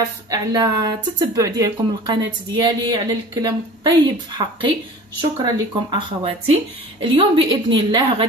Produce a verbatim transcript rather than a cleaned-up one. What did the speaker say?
على التتبع ديالكم القناة ديالي، على الكلام الطيب في حقي. شكرا لكم اخواتي. اليوم بإذن الله غادي.